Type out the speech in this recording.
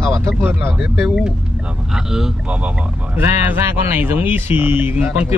À, bản thấp hơn là cái PU. À ừ. Vâng. Da con này giống y xì con.